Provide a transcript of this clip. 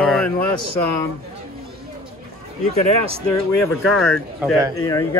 Unless you could ask, there we have a guard that, you know, you